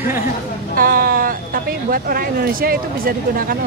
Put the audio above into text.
Tapi buat orang Indonesia itu bisa digunakan.